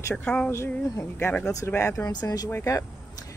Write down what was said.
Calls you and you gotta go to the bathroom as soon as you wake up.